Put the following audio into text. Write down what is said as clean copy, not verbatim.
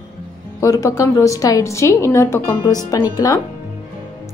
ஒரு பக்கம் ரோஸ்ட் ஆயிடுச்சு, இன்னொரு பக்கம் ரோஸ்ட் பண்ணிக்கலாம்.